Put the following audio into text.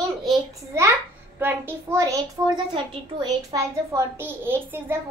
8 za 24, 8 4 za 32, 8 5 za 40, 8 6 za.